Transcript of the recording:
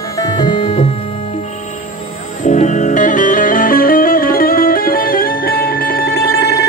(no speech)